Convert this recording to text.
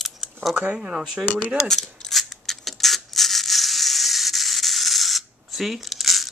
Okay, and I'll show you what he does. See?